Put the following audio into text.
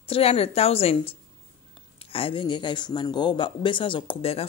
300,000 hayi bengeke ayifumane ngoba ubesazoqhubeka.